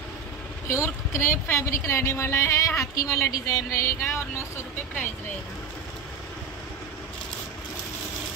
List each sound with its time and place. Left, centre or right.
0.7 s speech: left